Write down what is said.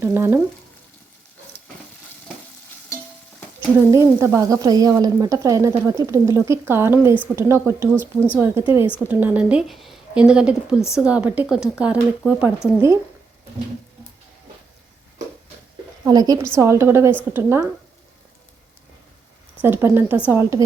వేసుకుంటున్నాను. చూడండి, ఇంత బాగా ఫ్రై అవ్వాలన్నమాట. ఫ్రై అయిన తర్వాత ఇప్పుడు ఇందులోకి కారం వేసుకుంటున్నా. ఒక 2 స్పూన్స్ వరకు అయితే వేసుకుంటున్నానండి. ఎందుకంటే ఇది పులుసు కాబట్టి కొంచెం కారం ఎక్కువ పడుతుంది. అలాగే ఇప్పుడు సాల్ట్ కూడా వేసుకుంటున్నా, సరిపడినంత సాల్ట్.